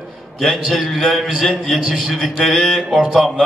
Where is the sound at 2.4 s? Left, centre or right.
Centre.